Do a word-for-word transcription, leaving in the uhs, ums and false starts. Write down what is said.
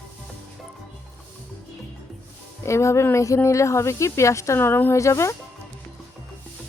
এভাবে মেখে নিলে হবে কি, পেঁয়াজটা নরম হয়ে যাবে।